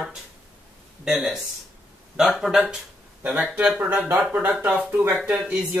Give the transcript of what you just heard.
Del S. Dot product, the vector product, dot product of two vector is